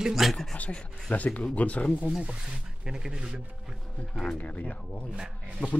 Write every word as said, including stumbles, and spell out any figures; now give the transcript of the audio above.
Lah iku pas lah sing nggon serem kono kok. Kene kene lho, Lem. Angel ya Allah. Nah, ini. Mlebu.